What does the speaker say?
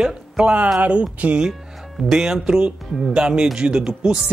Claro que dentro da medida do possível.